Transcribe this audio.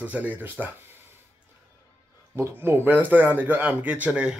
Selitystä. Mut mun mielestä ihan niinku M-Kitcheni.